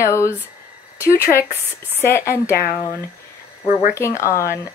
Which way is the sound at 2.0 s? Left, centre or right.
Left.